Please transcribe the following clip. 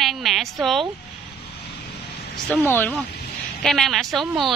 Mang mã số 10 đúng không? Cây mang mã số 10.